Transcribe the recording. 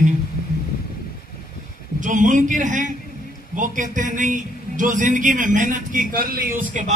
हैं। जो मुनकिर हैं वो कहते हैं नहीं, जो जिंदगी में मेहनत की कर ली उसके बाद।